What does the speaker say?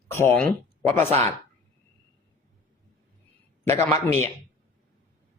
ของวัดปราสาท แล้วก็มักมี